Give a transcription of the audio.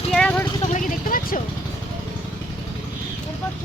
পেয়ারা ধরেছে, তোমরা কি দেখতে পাচ্ছ? এরপর।